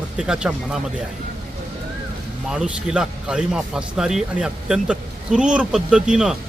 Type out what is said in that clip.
प्रत्येकाच्या मनामध्ये आहे. माणुसकीला काळीमा फासणारी आणि अत्यंत क्रूर पद्धतीनं.